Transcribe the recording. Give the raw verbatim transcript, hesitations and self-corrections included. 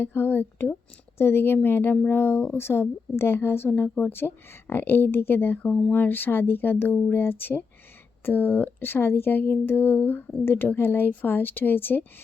দেখাও একটু। তো এদিকে ম্যাডামরাও সব দেখাশোনা করছে। আর এই দিকে দেখো আমার সাদিকা দৌড়ে আছে। তো সাদিকা কিন্তু দুটো খেলায় ফার্স্ট হয়েছে।